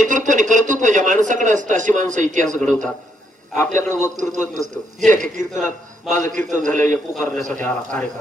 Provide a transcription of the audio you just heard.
नेतृत्व आणि कर्तृत्व ज्या माणसाकडे असतं अशी माणसं इतिहास घडवतात. आपल्याकडे वक्तृत्वच नसतं. हे एका कीर्तनात माझं कीर्तन झालं, पुकारण्यासाठी आला कार्यक्रम.